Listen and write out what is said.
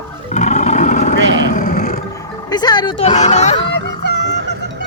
พี่ชาดูตัวนี้นะ